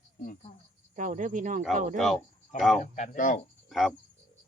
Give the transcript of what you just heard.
เก้าเด้อพี่น้อง เก้า เก้าเด้อ เก้า เก้า กันเด้อ เก้า ครับ